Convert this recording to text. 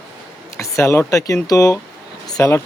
স্যালোয়ারটা কিন্তু স্যালোয়ার।